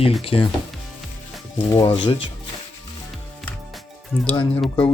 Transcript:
Скільки важить дані рукавички.